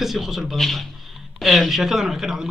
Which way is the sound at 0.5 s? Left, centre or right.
Centre.